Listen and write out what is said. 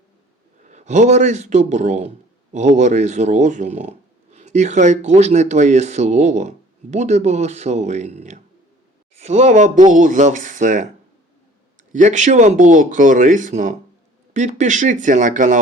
Говори з добром, говори з розумом, і хай кожне твоє слово буде благословення. Слава Богу за все! Якщо вам було корисно, підпишіться на канал.